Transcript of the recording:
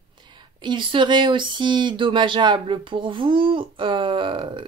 Il serait aussi dommageable pour vous.